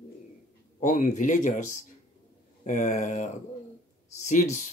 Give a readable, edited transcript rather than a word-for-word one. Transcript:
Villagers seeds.